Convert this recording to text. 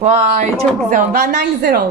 Vay, çok güzel. Benden güzel oldu.